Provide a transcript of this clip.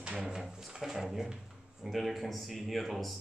Then I have this pattern here, and then you can see here those